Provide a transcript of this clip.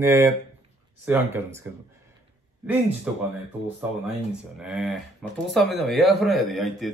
で、炊飯器あるんですけど、レンジとかね、トースターはないんですよね。まあ、トースターもでもエアフライヤーで焼いて。